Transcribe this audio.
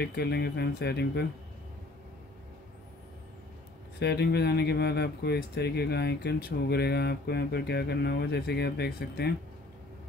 Click कर लेंगे friends setting पर। सेटिंग पर जाने के बाद आपको इस तरीके का आइकन शो करेगा। आपको यहाँ पर क्या करना होगा, जैसे कि आप देख सकते हैं।